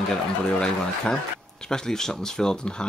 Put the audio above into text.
And get it on Blu-ray when I can, especially if something's filled and high.